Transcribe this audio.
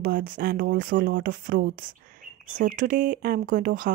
Buds and also a lot of fruits. So today I'm going to